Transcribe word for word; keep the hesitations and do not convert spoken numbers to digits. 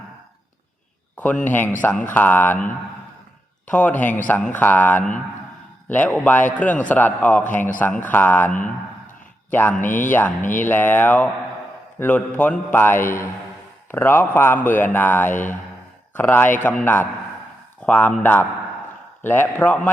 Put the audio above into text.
คุณแห่งสังขาร โทษแห่งสังขาร และอุบายเครื่องสลัดออกแห่งสังขาร อย่างนี้อย่างนี้แล้ว หลุดพ้นไป เพราะความเบื่อหน่าย คลายกำหนัด ความดับ และเพราะไม่